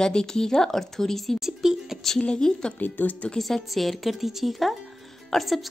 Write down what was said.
देखिएगा और थोड़ी सी रेसिपी अच्छी लगी तो अपने दोस्तों के साथ शेयर कर दीजिएगा और सब्सक्राइब।